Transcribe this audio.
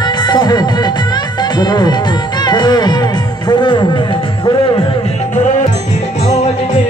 Sahu Guru Guru Guru Guru Guru.